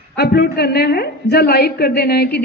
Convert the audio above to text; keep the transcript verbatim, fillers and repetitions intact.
Upload करना है जां लाइव कर देना है कि।